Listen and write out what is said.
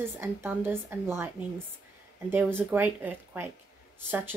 And thunders and lightnings, and there was a great earthquake, such